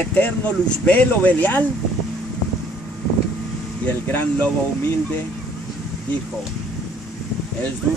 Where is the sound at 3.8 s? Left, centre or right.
Left.